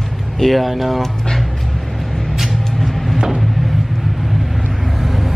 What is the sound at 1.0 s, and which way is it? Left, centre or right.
Music, centre.